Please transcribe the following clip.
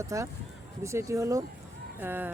কথা বিষয়টি হলো।